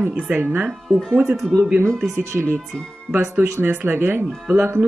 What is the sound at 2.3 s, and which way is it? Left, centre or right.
Speech, right.